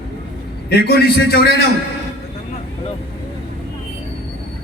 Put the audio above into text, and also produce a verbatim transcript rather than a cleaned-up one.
एकोणीसशे चौऱ्याण्णव.